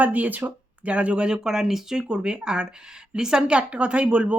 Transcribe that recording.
দিয়েছো, যারা যোগাযোগ করার নিশ্চয়ই করবে। আর লিসানকে একটা কথাই বলবো।